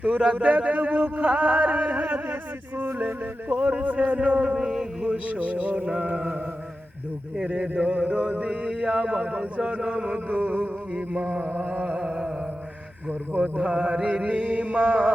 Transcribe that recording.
তোরা দেখ বুখারী হাদিস খুলে করছে নবী ঘোষণা, দুঃখের দরদি আমার জনম দুঃখী মা, গর্ভধারিণী মা।